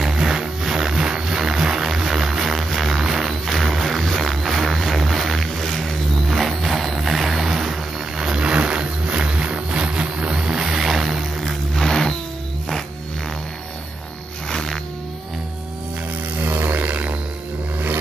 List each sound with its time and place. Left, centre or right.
0.0 s a sound: centre
11.7 s music: centre
14.5 s music: centre
16.3 s music: right